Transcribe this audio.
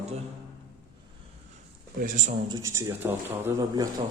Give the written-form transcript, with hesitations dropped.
Burası isə sonuncu kiçik yataq otağıdır və bu yataq.